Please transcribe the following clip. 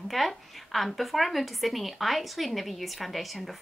Before I moved to Sydney, I actually had never used foundation before.